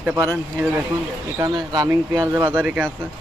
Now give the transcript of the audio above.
পারেন। এই যে দেখুন, এখানে রানিং পেঁয়াজের বাজার এখানে আছে।